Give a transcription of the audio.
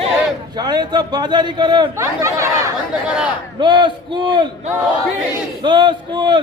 शाळेचं बाजारीकरण. No school, no school.